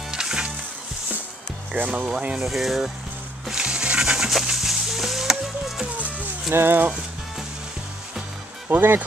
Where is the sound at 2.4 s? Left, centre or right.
Centre.